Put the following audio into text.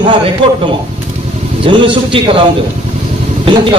जोंहा रेकर्ड दङ, जोंनो सुक्ति खालामदों।